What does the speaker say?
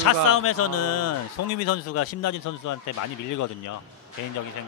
차 싸움에서는 송유미 선수가 심나진 선수한테 많이 밀리거든요. 개인적인 생각.